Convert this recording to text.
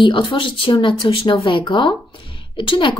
I otworzyć się na coś nowego, czy na jakąś